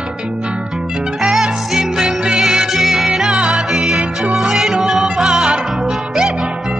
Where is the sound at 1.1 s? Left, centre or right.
Centre.